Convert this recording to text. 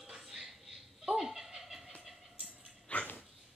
Oh.